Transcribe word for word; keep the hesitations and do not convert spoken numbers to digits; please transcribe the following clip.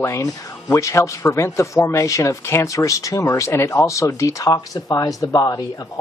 Which helps prevent the formation of cancerous tumors, and it also detoxifies the body of